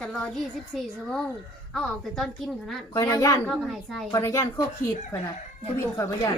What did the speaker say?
ตลอด 24 ชั่วโมง เอาออกแต่ตอนกินเท่านั้น ข่อยน่ะย่าน เขาก็ให้ใส่ ข่อยน่ะย่านโควิดข่อยน่ะโควิดข่อยบ่ย่าน